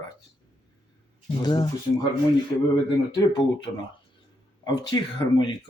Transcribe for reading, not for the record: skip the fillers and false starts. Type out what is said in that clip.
У нас, допустим, гармоніки виведено три полутона, а в тих гармоніках.